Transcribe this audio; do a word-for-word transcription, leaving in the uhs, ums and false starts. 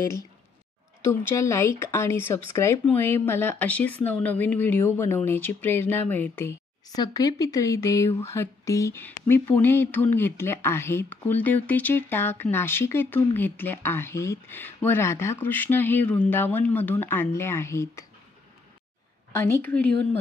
तुमच्या लाईक आणि सबस्क्राईबमुळे मला अशीच नवनवीन व्हिडिओ बनवण्याची प्रेरणा मिळते. सगळे पितळी देव हत्ती मी पुणे येथून घेतले आहेत. कुलदेवतेचे टाक नाशिक येथून घेतले आहेत व राधाकृष्ण हे वृंदावनमधून आणले आहेत. अनेक व्हिडिओंमध्ये.